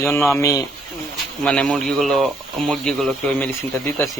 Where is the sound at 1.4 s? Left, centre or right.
Centre.